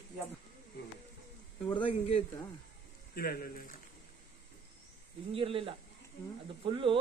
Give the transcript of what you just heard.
ನೀವು ಹೊಡೆದಾಗ ಹಿಂಗೆ ಇತ್ತಾ? ಇಲ್ಲ ಇಲ್ಲ ಇಲ್ಲ, ಹಿಂಗಿರ್ಲಿಲ್ಲ ಅದು ಫುಲ್ಲು.